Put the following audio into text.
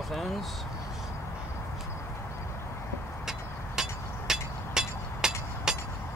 Ends.